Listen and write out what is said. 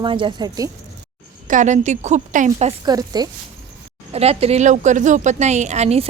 माझ्यासाठी, कारण ती खूप टाइमपास करते, रात्री लवकर झोपत नाही आणि.